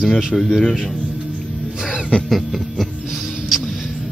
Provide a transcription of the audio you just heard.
Возьмешь и уберешь.